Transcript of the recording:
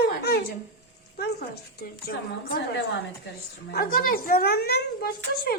Anneciğim. Ben karıştıracağım. Tamam, sen devam et karıştırmaya. Arkadaşlar, annem başka şey.